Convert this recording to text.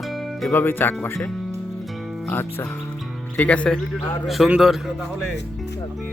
এভাবেই চাক বাসে। আচ্ছা ঠিক আছে, সুন্দর। তাহলে।